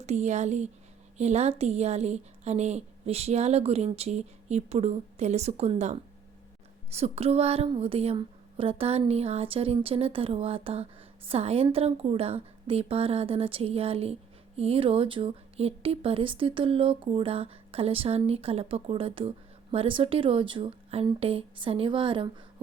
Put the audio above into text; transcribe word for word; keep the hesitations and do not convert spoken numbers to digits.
తీయాలి, ఎలా తీయాలి అనే విషయాల గురించి ఇప్పుడు తెలుసుకుందాం. శుక్రవారం ఉదయం వ్రతాన్ని ఆచరించిన తరువాత సాయంత్రం కూడా దీపారాధన చెయ్యాలి. ఈరోజు ఎట్టి పరిస్థితుల్లో కూడా కలశాన్ని కలపకూడదు. మరుసటి రోజు అంటే శనివారం.